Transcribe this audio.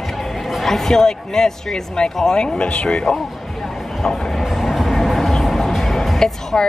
I feel like ministry is my calling. Ministry. Oh, okay. It's hard.